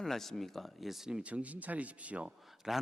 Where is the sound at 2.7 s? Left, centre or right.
Centre.